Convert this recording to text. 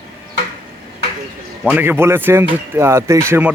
অনেকে বলেছেন যে 23-এর মডেল।